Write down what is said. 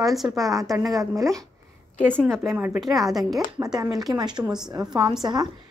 Oil ಸ್ವಲ್ಪ ತಣ್ಣಗಾದ್ಮೇಲೆ casing apply ಮಾಡಿಬಿಟ್ರೆ ಆದಂಗೆ. ಮತ್ತು ಆ Milky mushroom form ಸಹ.